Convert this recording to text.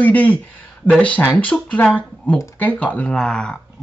3D để sản xuất ra một cái gọi là.